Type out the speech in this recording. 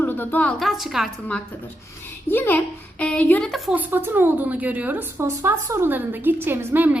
Doğalgaz çıkartılmaktadır. Yine yörede fosfatın olduğunu görüyoruz. Fosfat sorularında gideceğimiz memleket.